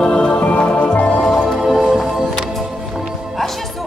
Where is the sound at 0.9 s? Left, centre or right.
Left.